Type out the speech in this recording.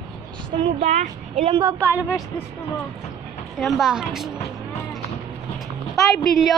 Gusto mo ba? Ilan ba followers gusto mo? Ilan ba? 5 billion.